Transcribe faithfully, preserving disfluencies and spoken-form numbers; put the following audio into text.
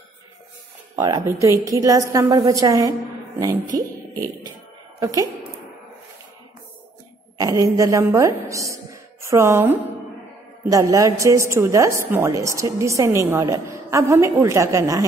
और अभी तो एक ही लास्ट नंबर बचा है ninety eight. Okay, arrange the numbers from the largest to the smallest, descending order. अब हमें उल्टा करना है।